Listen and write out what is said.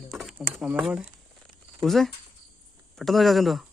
അമ്മമ്മയുടെ പൂസേ പെട്ടെന്ന് ചാച്ചണ്ടോ.